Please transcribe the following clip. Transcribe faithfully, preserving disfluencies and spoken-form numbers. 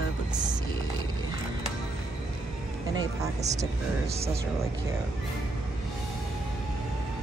Let's see. An eight pack of stickers. Those are really cute.